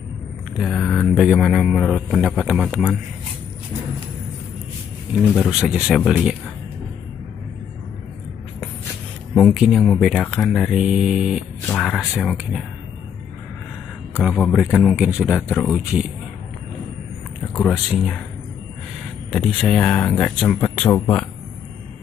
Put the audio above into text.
Dan bagaimana menurut pendapat teman-teman? Ini baru saja saya beli ya. Mungkin yang membedakan dari laras ya mungkin ya. Kalau pabrikan mungkin sudah teruji akurasinya. Tadi saya nggak sempat coba.